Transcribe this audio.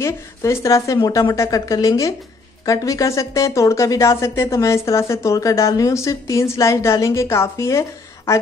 तो इस तरह से मोटा मोटा कट कर लेंगे। कट भी कर सकते हैं, तोड़ कर भी डाल सकते हैं। तो मैं इस तरह से तोड़ कर डाल रही हूँ। सिर्फ 3 स्लाइस डालेंगे, काफ़ी है।